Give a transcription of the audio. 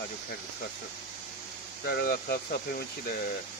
就开始测试，在这个可测喷油器的。